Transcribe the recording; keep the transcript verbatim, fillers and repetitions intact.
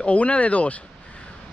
O una de dos.